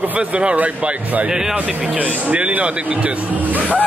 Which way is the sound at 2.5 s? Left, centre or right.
Right.